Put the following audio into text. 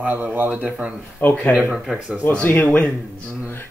We'll have a different picks this time. We'll see who wins. Mm-hmm.